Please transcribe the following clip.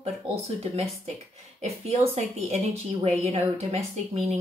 but also domestic. It feels like the energy where, you know, domestic meaning